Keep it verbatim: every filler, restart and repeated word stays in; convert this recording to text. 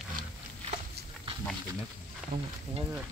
Mâm từ nước. Không.